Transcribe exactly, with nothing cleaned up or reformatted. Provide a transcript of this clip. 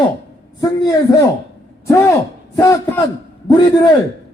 승리해서 저 사악한 무리들을.